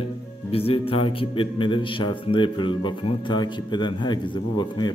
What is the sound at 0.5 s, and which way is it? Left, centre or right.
A man's voice, left.